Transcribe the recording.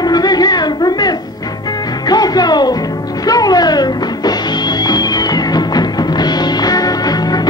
A big hand for Miss Coco Dolan.